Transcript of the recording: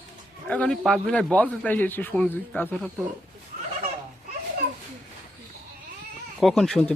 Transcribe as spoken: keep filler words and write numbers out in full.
এখন এই পাঁচ জায়গায় বলছে, তাই এসে শুনছি, তাছাড়া তো। কখন শুনতে?